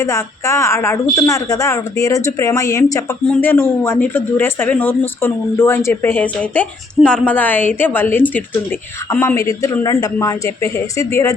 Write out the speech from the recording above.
అక్క ఆడ అడుగుతున్నారు కదా, ఆడ ధీరజ్ ప్రేమ ఏం చెప్పకముందే నువ్వు అన్నిట్లో దూరేస్తావే, నోరు మూసుకొని ఉండు అని చెప్పేసి అయితే నర్మదా అయితే వల్లిని తిడుతుంది. అమ్మ మీరిద్దరు ఉండండి అమ్మా అని చెప్పేసి ధీరజ్.